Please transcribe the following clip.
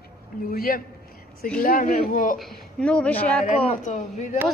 Луѓе, се гледаме во Многу беше јако. Наредното видео.